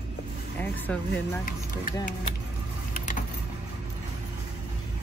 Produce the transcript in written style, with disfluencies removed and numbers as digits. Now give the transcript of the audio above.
Axe over here knocking stuff down.